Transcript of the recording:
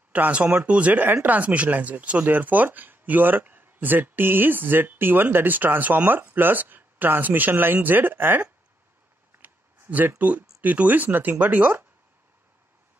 Transformer 2 Z and transmission line Z. So therefore your ZT is ZT1, that is transformer, plus transmission line Z, and Z2 T2 is nothing but your